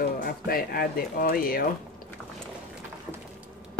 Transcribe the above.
So after I add the oil,